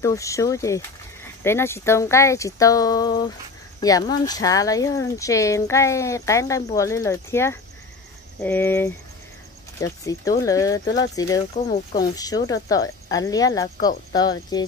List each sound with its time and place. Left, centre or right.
0.0 s speech: centre
11.5 s speech: left
12.2 s speech: centre